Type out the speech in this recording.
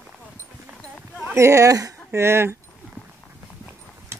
Yeah.